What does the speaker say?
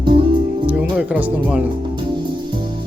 І воно якраз нормально.